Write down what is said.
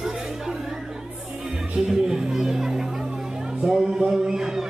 Şimdi sağ olun, var olun.